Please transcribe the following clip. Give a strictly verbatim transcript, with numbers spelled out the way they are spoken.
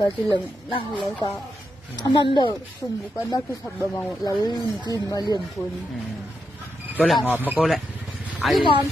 Chi leng na lo ta. Aman do sum bu ka na ki sap ba mang la lin chin ma lian phun. To le ngom ma ko le ai.